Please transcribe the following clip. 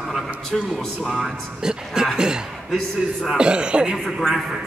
But I've got two more slides. This is an infographic.